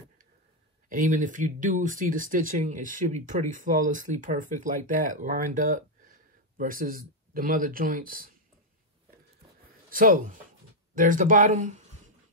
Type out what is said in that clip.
And even if you do see the stitching, it should be pretty flawlessly perfect like that, lined up versus the mother joints. So there's the bottom.